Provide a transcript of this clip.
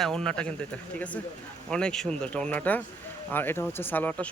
হ্যাঁ, ওড়নাটা কিন্তু এটা, ঠিক আছে, অনেক সুন্দর এটা ওড়নাটা। আর এটা হচ্ছে সালোয়ারটা।